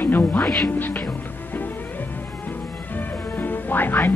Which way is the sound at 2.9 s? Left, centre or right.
Left.